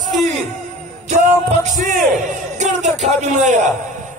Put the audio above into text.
جام پکسي ګرده کابینه.